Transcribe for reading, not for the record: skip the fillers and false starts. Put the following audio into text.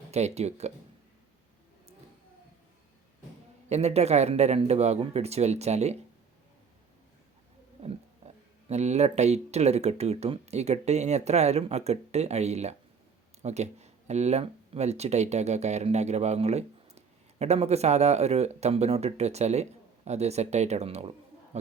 കയറ്റി വെക്കുക. എന്നിട്ട് ആ കയറിന്റെ രണ്ട് ഭാഗവും പിടിച്ച് വലിച്ചാൽ നല്ല ടൈറ്റുള്ളൊരു കെട്ട് കിട്ടും. ഈ കെട്ട് ഇനി എത്ര ആയാലും ആ കെട്ട് അഴിയില്ല. ഓക്കെ, എല്ലാം വലിച്ച് ടൈറ്റാക്കുക കയറിന്റെ അഗ്രഭാഗങ്ങൾ. എന്നിട്ട് നമുക്ക് സാധാ ഒരു തമ്പ് നോട്ടിട്ട് വെച്ചാൽ അത് സെറ്റായിട്ട് കിടന്നോളും.